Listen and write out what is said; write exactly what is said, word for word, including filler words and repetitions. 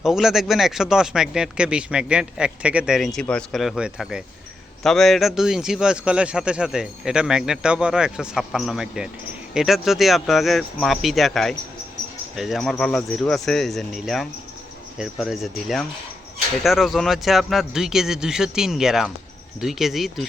ওগুলো দেখবেন একশো দশ ম্যাগনেটকে বিশ ম্যাগনেট এক থেকে দেড় ইঞ্চি ভয়েস কলের হয়ে থাকে। তবে এটা দুই ইঞ্চি ভয়েস কলের সাথে সাথে এটা ম্যাগনেটটাও বড়, একশো ছাপ্পান্ন ম্যাগনেট। এটা যদি আপনাকে মাপি দেখায়, এই যে আমার পাল্লা জিরো আছে, এই যে নিলাম, এরপরে যে দিলাম, এটার ওজন হচ্ছে আপনার দুই কেজি দুশো তিন গ্রাম, দুই কেজি দুশো।